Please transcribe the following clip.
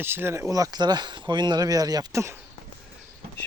Keçilere, ulaklara, koyunlara bir yer yaptım.